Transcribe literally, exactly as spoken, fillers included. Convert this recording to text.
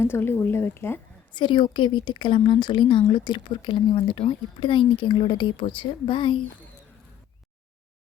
சொல்லி உள்ளே விடல. சரி ஓகே வீட்டுக்கு கிளம்பலான்னு சொல்லி நாங்களும் திருப்பூர் கிளம்பி வந்துட்டோம். இப்படி தான் இன்றைக்கி எங்களோட டே போச்சு. பாய்.